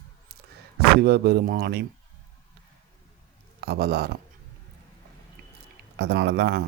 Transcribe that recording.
சிவபெருமானின் அவதாரம். அதனால தான்.